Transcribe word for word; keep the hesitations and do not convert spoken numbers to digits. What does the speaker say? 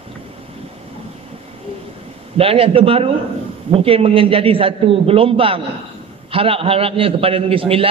Dan yang terbaru mungkin menjadi satu gelombang harap-harapnya kepada Negeri Sembilan.